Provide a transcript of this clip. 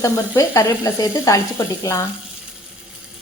பருப்பு, கருவேப்பிலை சேர்த்து தாளித்து கொட்டிக்கலாம்.